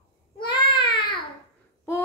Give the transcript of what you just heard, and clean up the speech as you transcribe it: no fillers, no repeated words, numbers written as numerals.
Wow!